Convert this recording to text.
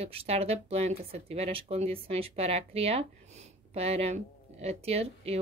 Eu gostar da planta, se eu tiver as condições para a criar, para a ter, eu